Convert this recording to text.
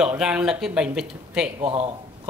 Rõ ràng là cái bệnh về thực thể của họ.